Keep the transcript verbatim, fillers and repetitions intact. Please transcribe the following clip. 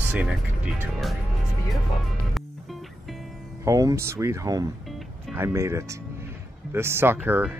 Scenic detour. It's beautiful. Home sweet home. I made it. This sucker.